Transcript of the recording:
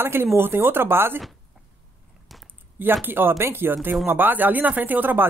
Lá naquele morro tem outra base. E aqui, ó, bem aqui, ó, tem uma base. Ali na frente tem outra base.